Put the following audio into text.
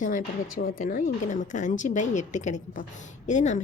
வாய்ப்பாடு வச்சு ஓத்தனா இங்கே நமக்கு 5/8 கிடைக்கும்ப்பா. இதை நம்ம.